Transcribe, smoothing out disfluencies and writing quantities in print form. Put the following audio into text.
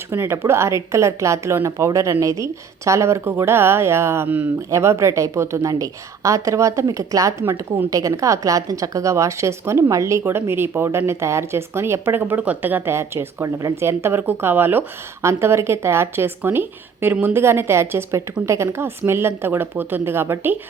కునేటప్పుడు ఆ red colour క్లాత్లో ఉన్న పౌడర్ అనేది చాలా వరకు కూడా ఎవాపరేట్ అయిపోతుందండి. ఆ తర్వాత మీకు క్లాత్ మటుకు ఉంటే కనుక ఆ క్లాత్ని చక్కగా వాష్ చేసుకొని మళ్ళీ కూడా మీరు ఈ పౌడర్ని తయారు చేసుకొని ఎప్పటికప్పుడు కొత్తగా తయారు చేసుకోండి ఫ్రెండ్స్. ఎంతవరకు కావాలో అంతవరకే తయారు చేసుకొని మీరు ముందుగానే తయారు చేసి పెట్టుకుంటే కనుక ఆ స్మెల్ అంతా కూడా పోతుంది కాబట్టి.